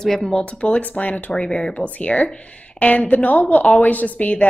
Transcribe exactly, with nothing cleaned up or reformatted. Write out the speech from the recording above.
We have multiple explanatory variables here. And the null will always just be that.